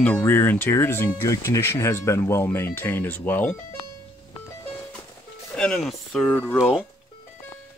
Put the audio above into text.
The rear interior is in good condition, has been well maintained as well. And in the third row,